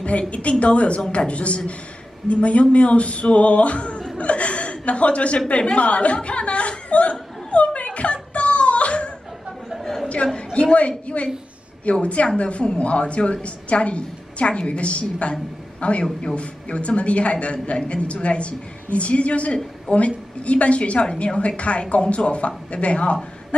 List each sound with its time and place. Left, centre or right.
0.3 s a woman's voice: left
4.2 s chuckle: left
5.6 s speech: left
6.7 s chuckle: left
10.5 s a man's voice: left
16.0 s a woman's voice: left